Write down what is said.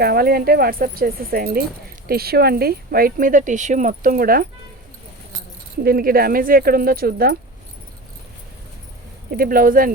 కావాలి అంటే వాట్సాప్ చేసేసేయండి. టిష్యూ అండి, వైట్ మీద టిష్యూ మొత్తం కూడా. దీనికి డ్యామేజ్ ఎక్కడ ఉందో చూద్దాం. ఇది బ్లౌజ్ అండి.